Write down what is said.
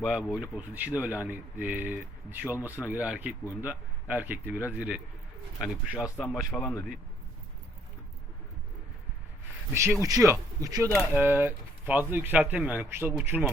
Bayağı boylu poslu. Dişi de öyle hani dişi olmasına göre erkek boyunda. Erkek de biraz iri. Hani kuş aslanbaş falan da değil. Bir şey uçuyor. Uçuyor da fazla yükseltemiyor. Yani kuşlar uçurmam.